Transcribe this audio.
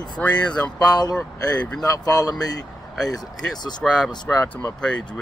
Friends and follower. Hey, if you're not following me, hey, hit subscribe and subscribe to my page.